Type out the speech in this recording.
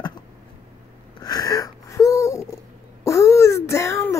Who is downloading?